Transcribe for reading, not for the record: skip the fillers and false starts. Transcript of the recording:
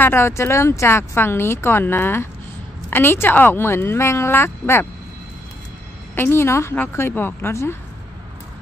เราจะเริ่มจากฝั่งนี้ก่อนนะ อันนี้จะออกเหมือนแมงลักแบบ ไอ้นี่เนาะเราเคยบอกแล้วนะ